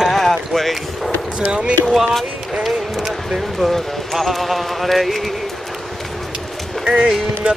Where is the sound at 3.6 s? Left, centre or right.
Centre.